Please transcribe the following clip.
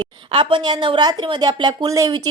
आपण या नवरात्रीमध्ये आपल्या कुलदेवीची.